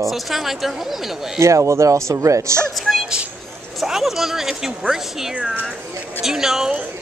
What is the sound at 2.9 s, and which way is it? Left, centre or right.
Speech, centre.